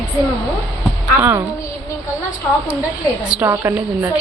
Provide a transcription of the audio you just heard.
Maximum afternoon, evening కల్లా stock ఉండట్లేదు. Stock అనేది.